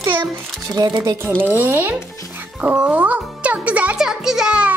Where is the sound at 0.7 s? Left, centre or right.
Right.